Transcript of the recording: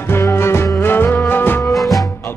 Girl. I'll